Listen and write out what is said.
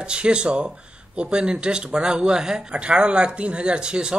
600 open interest बना हुआ है। 18,03,600।